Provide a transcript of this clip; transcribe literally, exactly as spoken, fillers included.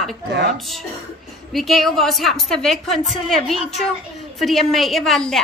Det godt. Vi gav jo vores hamster væk på en tidligere video, fordi Amalie var.